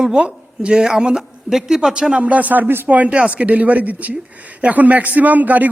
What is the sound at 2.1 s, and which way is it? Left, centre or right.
A man's voice, right.